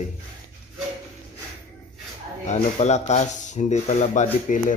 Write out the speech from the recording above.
Ano pala, cash, hindi pala body filler.